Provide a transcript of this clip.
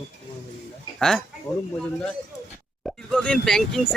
হ্যাঁ, অনুপ মজুমদার। দীর্ঘদিন ব্যাংকিং।